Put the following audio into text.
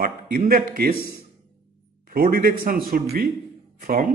But in that case, flow direction should be from